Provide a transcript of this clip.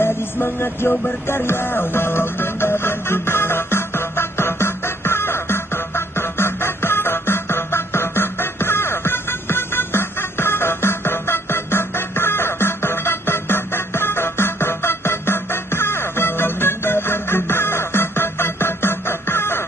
Jadi semangat jo berkarya walau nyanda berguna. Walau nyanda berguna.